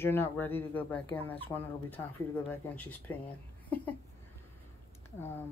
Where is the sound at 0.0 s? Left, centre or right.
Centre.